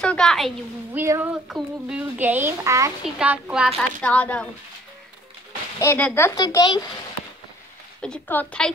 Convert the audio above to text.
Also got a real cool new game. I actually got Grand Theft Auto. And another game, which is called Titan.